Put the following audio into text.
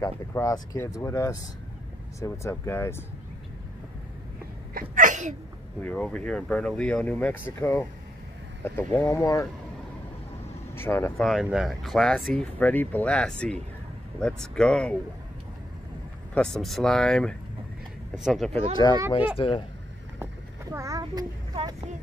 Got the Cross Kids with us. Say what's up, guys. We are over here in Bernalillo, New Mexico at the Walmart, trying to find that classy Freddie Blassie. Let's go. Plus some slime and something for the Jackmeister.